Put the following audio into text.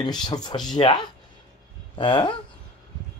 مش فرجيع ها.